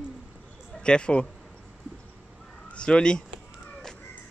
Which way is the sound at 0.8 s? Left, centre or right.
Centre.